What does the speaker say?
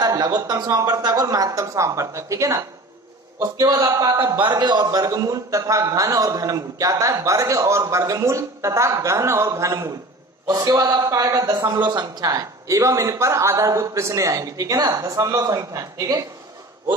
लघुत्तम समापवर्तक और महत्तम समापवर्तक, ठीक है ना। उसके बाद आपका आता है वर्ग और वर्गमूल तथा घन और घनमूल। क्या आता है? वर्ग और वर्गमूल तथा घन और घनमूल। उसके बाद आपका आएगा दशमलव संख्याएं एवं इन पर आधारभूत प्रश्न आएंगे, ठीक है ना, दशमलव संख्याएं, ठीक है।